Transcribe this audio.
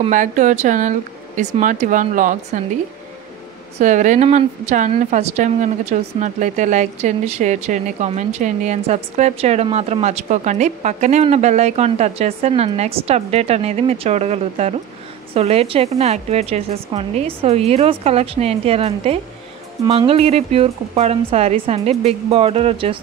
Back to our channel iSmart Ivan vlogs అండి. So ఎవరైనా మన ఛానల్ని ఫస్ట్ టైం కనుక చూస్తున్నట్లయితే లైక్ చేయండి, షేర్ చేయండి, కామెంట్ చేయండి అండ్ సబ్స్క్రైబ్ చేయడం మాత్రం మర్చిపోకండి. పక్కనే ఉన్న bell icon touch చేస్తే నా నెక్స్ట్ అప్డేట్ అనేది మీరు చూడగలుగుతారు. సో లేట్ చేయకుండా యాక్టివేట్ చేసేసుకోండి. సో ఈరోజు కలెక్షన్ ఏంటి అని అంటే మంగళగిరి ప్యూర్ కుప్పాడం శారీస్ అండి. బిగ్ బార్డర్ వచ్చేస్తుంది.